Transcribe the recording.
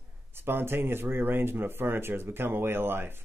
Spontaneous rearrangement of furniture has become a way of life.